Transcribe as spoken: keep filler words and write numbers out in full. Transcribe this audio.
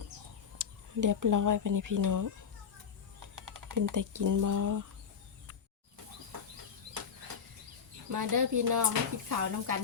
เรียบร้อยไปนี่พี่น้อง เป็นแต่กินบ่ มาเด้อพี่น้องมากินข้าวนำกัน.